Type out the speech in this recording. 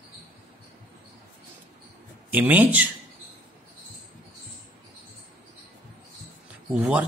Image.